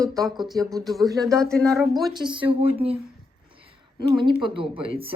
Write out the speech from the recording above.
Отак от я буду виглядати на роботі сьогодні. Ну, мені подобається.